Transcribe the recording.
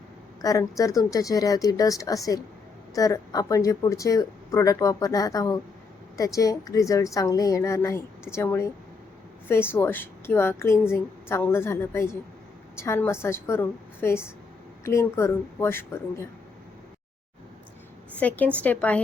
कारण जर तुमच्या चेहऱ्यावरती डस्ट असेल तर आपण जे पुढचे प्रोडक्ट वापरणार आहोत त्याचे रिझल्ट चांगले येणार नाही. त्याच्यामुळे फेस वॉश किंवा क्लिन्झिंग चांगलं झालं पाहिजे. छान मसाज करून फेस क्लीन करून वॉश करून घ्या. सेकंड स्टेप आहे.